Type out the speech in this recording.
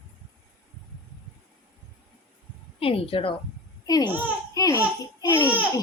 എണീക്കടോ, എണീക്ക് എണീക്ക് എണീക്ക്.